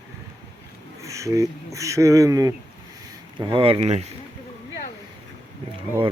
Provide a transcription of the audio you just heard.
В ширину гарний. Гарний.